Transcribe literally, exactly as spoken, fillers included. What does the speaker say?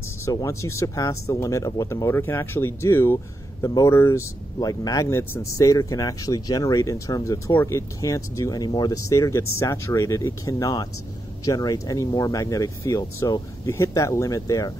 So once you surpass the limit of what the motor can actually do, the motors like magnets and stator can actually generate in terms of torque, it can't do anymore. The stator gets saturated. It cannot generate any more magnetic field. So you hit that limit there.